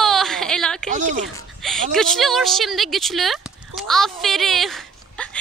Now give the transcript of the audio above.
El arkaya gidiyor. Güçlü vur şimdi, güçlü. Aferin.